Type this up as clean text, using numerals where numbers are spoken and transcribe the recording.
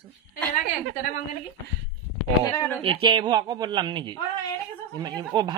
নালাগে, ভিতৰতে মাৰোগে নেকি? অ, এতিয়া এইবোৰ আকৌ বদলাম নেকি? অ।